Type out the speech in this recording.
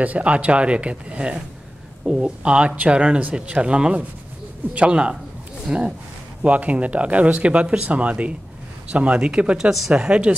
जैसे आचार्य कहते हैं, वो आचरण से चलना मतलब चलना है ना, walking the talk. और उसके बाद फिर समाधि, समाधि के पश्चात सहज।